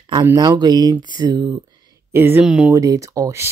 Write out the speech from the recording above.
I'm now going to, is it mold it or